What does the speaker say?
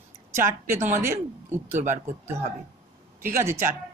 চারটে তোমাদের উত্তর বার করতে হবে, ঠিক আছে? চারটে।